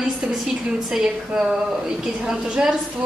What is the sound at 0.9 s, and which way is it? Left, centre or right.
A woman's voice, centre.